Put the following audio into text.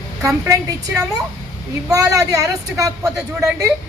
Complaint ఇచ్చినాము. ఇవాళ అది అరెస్ట్ కాకపోతే చూడండి.